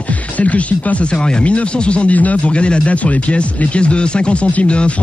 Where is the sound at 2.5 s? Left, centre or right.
Left.